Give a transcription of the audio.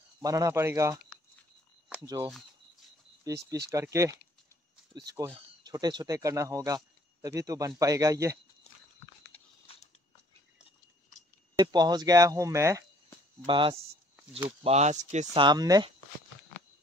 बनाना पड़ेगा, जो piece piece करके उसको छोटे छोटे करना होगा, तभी तो बन पाएगा ये। पहुंच गया हूँ मैं बांस, जो बांस के सामने।